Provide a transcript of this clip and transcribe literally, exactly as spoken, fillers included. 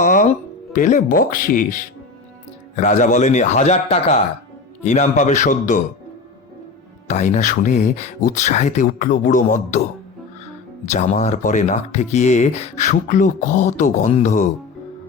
পেলে বকশিস। রাজা বলেন, হাজার টাকা ইনাম পাবে সদ্য। তাই না শুনে উৎসাহেতে উঠল বুড়ো মদ্য। জামার পরে নাক ঠেকিয়ে শুকলো কত গন্ধ।